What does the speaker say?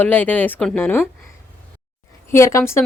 అయితే వేసుకుంటున్నాను. Here comes the.